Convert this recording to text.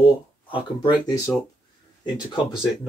Or I can break this up into composite.